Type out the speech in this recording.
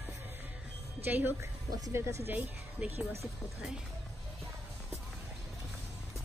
যাই হোক, ওয়াসিফের কাছে যাই, দেখি ওয়াসিফ কোথায়।